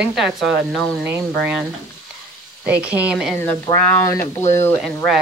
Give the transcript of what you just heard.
Think that's a no name brand. They came in the brown, blue, and red.